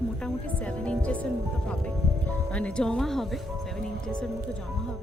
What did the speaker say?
মোটামুটি 7 ইঞ্চেসের মতো হবে, মানে জমা হবে, 7 ইঞ্চেসের মতো জমা হবে।